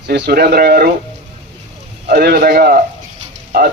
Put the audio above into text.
శ్రీ సురేంద్ర గారు, అదేవిధంగా.